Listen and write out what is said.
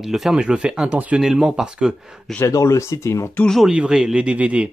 De le faire, mais je le fais intentionnellement parce que j'adore le site et ils m'ont toujours livré les DVD.